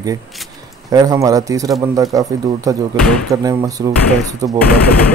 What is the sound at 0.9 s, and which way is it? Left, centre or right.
Speech, centre.